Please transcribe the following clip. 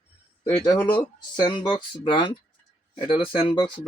তো এটা হলো স্যান্ডবক্স ব্র্যান্ড, এটা হলো স্যান্ডবক্স।